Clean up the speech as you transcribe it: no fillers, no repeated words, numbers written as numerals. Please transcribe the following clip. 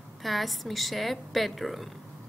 پس می‌شه bedroom.